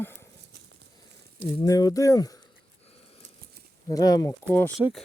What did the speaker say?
І не один. Беремо кошик.